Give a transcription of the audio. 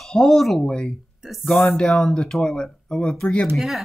Totally gone down the toilet. Oh, well, forgive me.